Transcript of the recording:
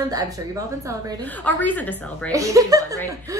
I'm sure you've all been celebrating. A reason to celebrate. We need one, right?